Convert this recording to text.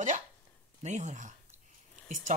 नहीं हो रहा। इस।